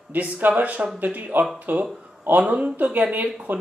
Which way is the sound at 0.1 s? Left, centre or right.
Right.